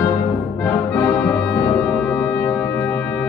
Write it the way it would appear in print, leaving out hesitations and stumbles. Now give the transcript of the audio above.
(no speech)